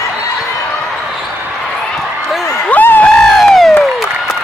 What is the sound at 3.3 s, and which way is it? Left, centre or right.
Crowd, centre.